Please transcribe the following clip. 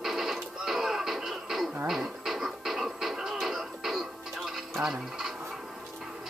Alright. Got him.